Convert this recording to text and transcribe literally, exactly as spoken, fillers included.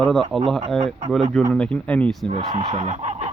Da Allah e, böyle gönlündekinin en iyisini versin inşallah.